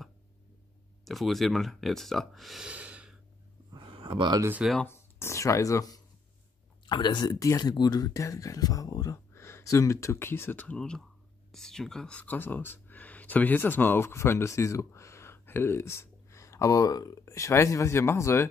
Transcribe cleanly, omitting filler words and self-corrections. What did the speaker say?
Der fokussiert man jetzt da. Aber alles leer. Das ist scheiße. Aber die hat eine gute, die hat eine geile Farbe, oder? So mit Türkise drin, oder? Die sieht schon krass, krass aus. Das habe ich jetzt erstmal aufgefallen, dass sie so hell ist. Aber ich weiß nicht, was ich hier machen soll.